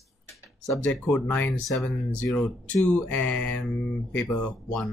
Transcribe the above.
Subject code 9702 and paper 1.